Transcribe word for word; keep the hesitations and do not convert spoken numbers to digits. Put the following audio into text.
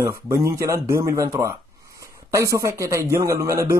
Ba ñu ngi ci lan deux mille vingt-trois. Tey su fekkee tey jël nga lu mel ne.